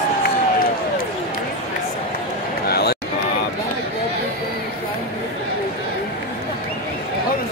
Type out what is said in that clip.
I like.